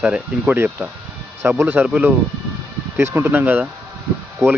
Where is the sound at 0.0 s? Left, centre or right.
Centre.